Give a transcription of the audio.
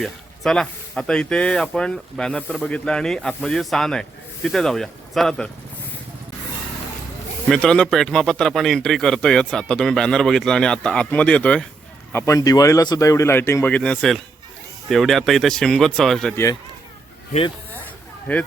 चला, आता इथे आपण बॅनर तर बघितला आणि आतमध्ये जे स्थान आहे तिथे जाऊया. चला तर मित्रांनो, पेठमापात तर आपण एंट्री करतोयच. आता तुम्ही बॅनर बघितला आणि आता आतमध्ये येतोय आपण. दिवाळीला सुद्धा एवढी लाइटिंग बघितली नसेल तेवढी आता इथे शिमगोत्सवासाठी आहे. हेच.